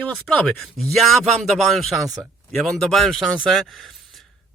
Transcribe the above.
Nie ma sprawy. Ja wam dawałem szansę. Ja wam dawałem szansę.